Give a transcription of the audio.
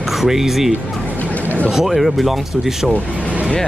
Crazy. The whole area belongs to this show. Yeah.